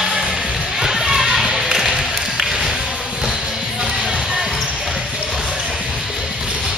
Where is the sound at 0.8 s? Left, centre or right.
Centre.